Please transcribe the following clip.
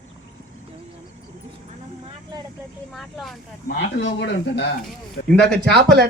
మనం మాట్లాడే ప్రతి మాటలో ఉంటాడు. మాటలో కూడా ఉంటాడా? ఇందాక చేపలు.